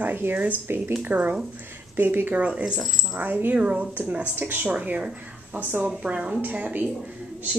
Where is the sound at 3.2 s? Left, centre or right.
Right.